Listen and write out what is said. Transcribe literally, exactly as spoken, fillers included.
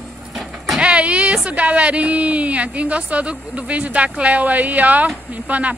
É isso, galerinha. Quem gostou do, do vídeo da Cleo aí, ó, limpando a